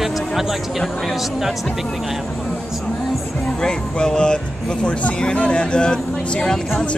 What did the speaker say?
I'd like to get it produced. That's the big thing I have on my horizon. Great. Well, look forward to seeing you in it and see you around the concert.